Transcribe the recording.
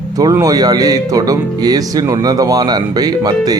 தொழுநோயாளியை தொடும் இயேசுவின் உன்னதமான அன்பை மத்தேயு.